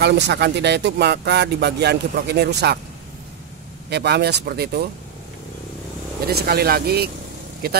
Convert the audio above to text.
Kalau misalkan tidak itu, maka di bagian kiprok ini rusak. Oke, paham ya seperti itu. Jadi sekali lagi kita